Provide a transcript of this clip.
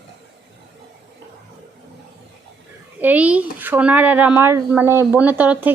এই সোনার আর আমার মানে বোনের তরফ থেকে।